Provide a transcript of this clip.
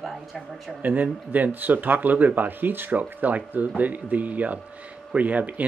Body temperature. And then so talk a little bit about heat stroke, like the where you have